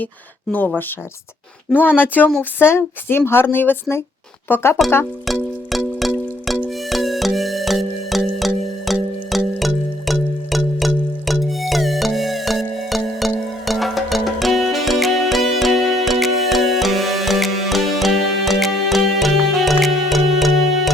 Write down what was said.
Нова шерсть. Ну а на цьому все. Всім гарної весни. Пока-пока!